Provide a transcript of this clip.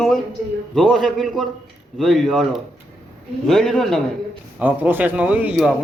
હોય. જોવો છે પિનકોડ, જોઈ લ્યો. હાલો, જોઈ લીધું ને તમે? હવે પ્રોસેસમાં વહી ગયો આપણું.